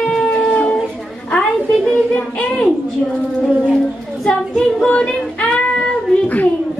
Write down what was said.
I believe in angels, something good in everything.